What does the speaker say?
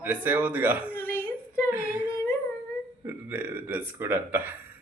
Dress ఏమవుతుందిగా, dress కూడా అంట.